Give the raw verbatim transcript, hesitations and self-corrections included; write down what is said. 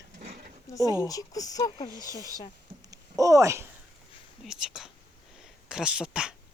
Ну, за інший кусок, а за що ще? Ой! Дивіться, яка красота.